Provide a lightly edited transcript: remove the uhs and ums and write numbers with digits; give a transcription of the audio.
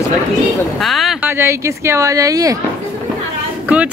हाँ आवाज आई, किसकी आवाज आई है? कुछ।